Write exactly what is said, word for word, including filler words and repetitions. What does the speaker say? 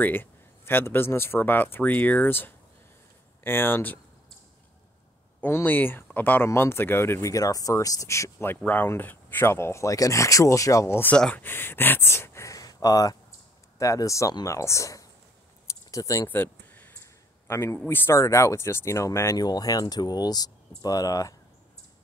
I've had the business for about three years, and only about a month ago did we get our first sh- like round shovel, like an actual shovel. So that's uh, that is something else to think that. I mean, we started out with just, you know, manual hand tools, but uh,